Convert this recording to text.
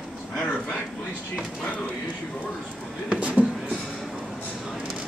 As a matter of fact, Police Chief Weatherly issued orders forbidding his men from designing.